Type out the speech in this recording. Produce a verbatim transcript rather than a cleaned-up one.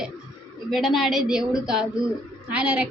విడనాడే దేవుడు కాదు. ఆయన.